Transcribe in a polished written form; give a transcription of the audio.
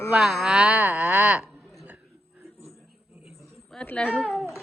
వా మాట్లాడు.